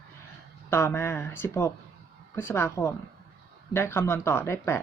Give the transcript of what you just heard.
ต่อมา 16 พฤษภาคม ได้คำนวณต่อได้